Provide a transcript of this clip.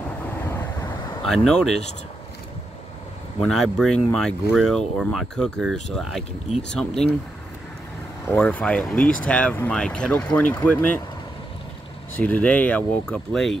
I noticed when I bring my grill or my cooker so that I can eat something, or if I at least have my kettle corn equipment. See, today I woke up late.